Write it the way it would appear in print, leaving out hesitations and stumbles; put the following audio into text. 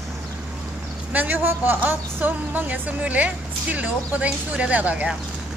Men vi håper at så mange som mulig stiller opp på den store D-dagen.